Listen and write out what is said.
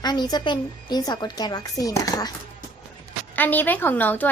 อันนี้จะเป็นดินสอกดแกนวัคซีนนะคะ อันนี้เป็นของน้องตัว